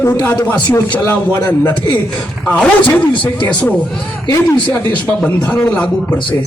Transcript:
બોટાદવાસીઓ ચલાવવાના નથી. આવો જે દિવસે કહેશો એ દિવસે આ દેશમાં બંધારણ લાગુ પડશે.